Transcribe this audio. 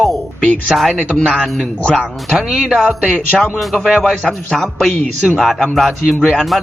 ปีกซ้ายในตำนานหนึ่งครั้ง ทั้งนี้ดาวเตะชาวเมืองกาแฟวัย 33 ปี ซึ่งอาจอำลาทีมเรอัลมา